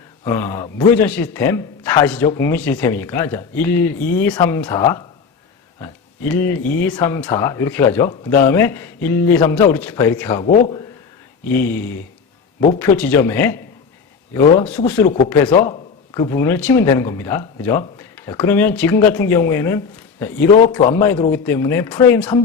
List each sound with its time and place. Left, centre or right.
0.3 s a man's voice: centre
11.4 s a man's voice: centre
15.7 s a sound: centre
16.3 s a man's voice: centre